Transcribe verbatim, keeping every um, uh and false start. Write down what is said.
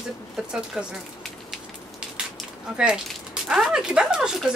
זה בצד כזה. אוקיי. אה, קיבלנו משהו כזה.